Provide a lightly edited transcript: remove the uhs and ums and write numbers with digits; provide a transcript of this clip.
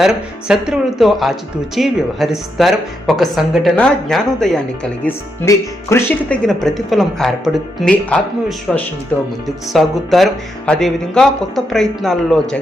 శత్రువులతో ఆచితూచి వ్యవహరిస్తారు. ఒక సంఘటన జ్ఞానోదయాన్ని కలిగిస్తుంది. కృషికి తగిన ప్రతిఫలం ఏర్పడుతుంది. ఆత్మవిశ్వాసంతో ముందుకు సాగుతారు. అదేవిధంగా కొత్త ప్రయత్నాలలో.